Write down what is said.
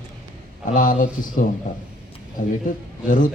అలా ఆలోచిస్తూ ఉంటారు. అవి ఎటు జరుగుతాయి.